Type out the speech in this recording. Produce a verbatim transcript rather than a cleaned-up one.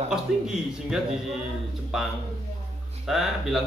Kos tinggi sehingga di Jepang saya bilang.